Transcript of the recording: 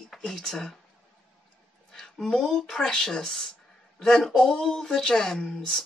Eater. More precious than all the gems.